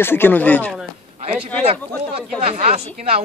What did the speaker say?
Isso aqui no vídeo. A gente vem na curva, aqui na raça, aqui na